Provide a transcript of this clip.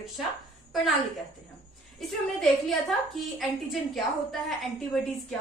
रक्षा प्रणाली कहते हैं। इसमें हमने देख लिया था कि एंटीजन क्या होता है, एंटीबॉडीज क्या।